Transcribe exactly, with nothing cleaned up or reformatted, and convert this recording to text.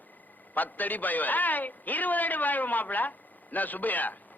பத்தடி பாய்வார். ஏய், இருபது அடி பாய்வு மாப்பிள. என்ன சுப்பையா?